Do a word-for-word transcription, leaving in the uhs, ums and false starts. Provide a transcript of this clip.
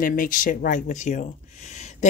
And make shit right with you.